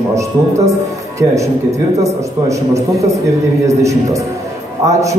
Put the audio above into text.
8, 44, 88 ir 90. Ačiū.